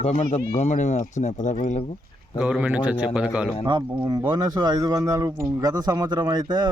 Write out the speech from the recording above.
Government ఏమైనా వస్తున్నాయి పథకాలకు? గవర్నమెంట్ నుంచి వచ్చే పథకాలు. బోనస్ 500 గత సంవత్సరం అయితే.